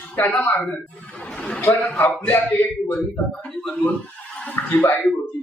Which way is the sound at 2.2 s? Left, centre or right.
Left.